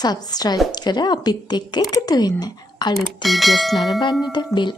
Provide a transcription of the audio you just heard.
Subscribe කර අපිත් එක්ක එකතු වෙන්න. අලුත් වීඩියෝස් නරඹන්නට බෙල්.